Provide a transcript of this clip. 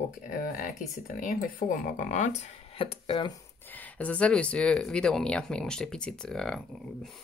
Elkészíteni, hogy fogom magamat. Hát ez az előző videó miatt még most egy picit.